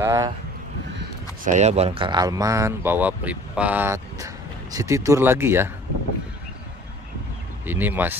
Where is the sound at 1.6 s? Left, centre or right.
Right; by 5.6 s centre.